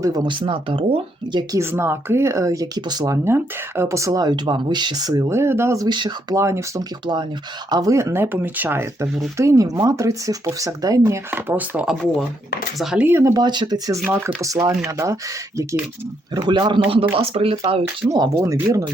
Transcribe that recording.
Дивимось на таро, які знаки, які послання посилають вам вищі сили, да, з вищих планів, з тонких планів, а ви не помічаєте в рутині, в матриці, в повсякденні, просто або взагалі не бачите ці знаки послання, да, які регулярно до вас прилітають, ну або невірно.